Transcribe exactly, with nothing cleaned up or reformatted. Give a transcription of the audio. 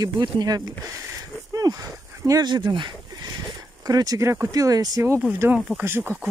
Будет не, ну, неожиданно. Короче говоря, купила я себе обувь, дома покажу какую.